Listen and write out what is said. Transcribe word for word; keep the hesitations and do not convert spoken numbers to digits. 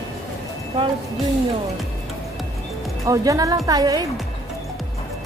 Carl's Junior Oh, dyan na lang tayo, eh.